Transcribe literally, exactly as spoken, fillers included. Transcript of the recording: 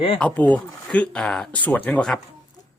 เอาปูคืออ่าสวดยังก่อนครับ